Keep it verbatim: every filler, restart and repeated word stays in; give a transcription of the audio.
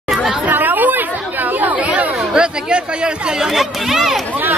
Raúl. Raúl. Te quieres callar, estoy ayudando.